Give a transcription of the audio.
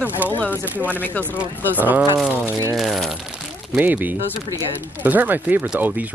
The Rolos, if you want to make those little pretzels. Yeah. Maybe. Those are pretty good. Those aren't my favorite, though. Oh, these.